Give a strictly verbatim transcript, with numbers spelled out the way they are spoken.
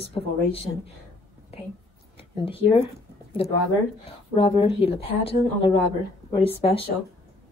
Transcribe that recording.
Perforation. Okay, and here the rubber, rubber here the pattern on the rubber, very special.